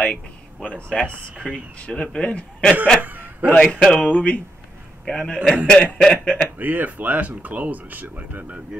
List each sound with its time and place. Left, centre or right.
0.0 s a sound: centre
0.7 s a man's voice: centre
3.0 s a sound: right
3.4 s a man's voice: centre
5.0 s a man's voice: centre
5.7 s speech: left
6.6 s speech: right